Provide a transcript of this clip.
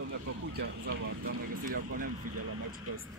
Meg a kutya zavarta meg, ezt ugye akkor nem figyelem meg, csak azt.